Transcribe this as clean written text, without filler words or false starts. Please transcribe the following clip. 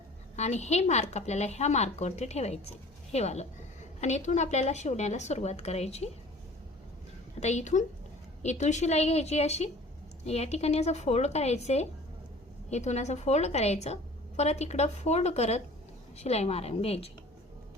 आणि हे मार्क आपल्याला ह्या मार्कवरती ठेवायचे, हे वालं. आणि इथून आपल्याला शिवण्याला सुरुवात करायची. आता इथून इथून शिलाई घ्यायची अशी, या ठिकाणी असं फोल्ड करायचे, इथून असं फोल्ड करायचं, परत इकडं फोल्ड करत शिलाई मारून घ्यायची.